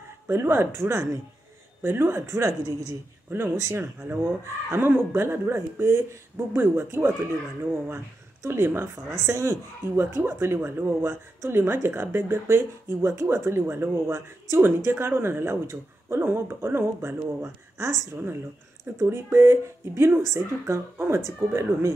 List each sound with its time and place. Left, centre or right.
0.3 s speech: right
8.5 s speech: right
19.0 s speech: right